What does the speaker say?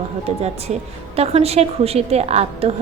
হতে যাচ্ছে, তখন সে খুশিতে।